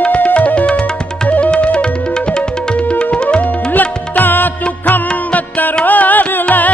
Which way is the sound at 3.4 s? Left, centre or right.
Left.